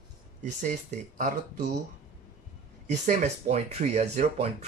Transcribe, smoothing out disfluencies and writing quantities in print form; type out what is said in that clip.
It says the R2 is same as 0.3, 0.3.